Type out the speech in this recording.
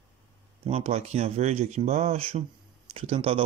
Tem uma plaquinha verde aqui embaixo. Deixa eu tentar dar